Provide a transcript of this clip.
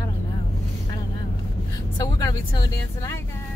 I don't know. So we're gonna be tuned in tonight, guys.